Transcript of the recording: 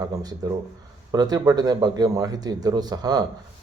ಆಗಮಿಸಿದ್ದರು. ಪ್ರತಿಭಟನೆ ಬಗ್ಗೆ ಮಾಹಿತಿ ಇದ್ದರೂ ಸಹ.